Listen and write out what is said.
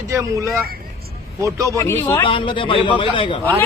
जे मुलं फोटो तुम्ही स्वतः आणलं त्या बाईला, माहित आहे का?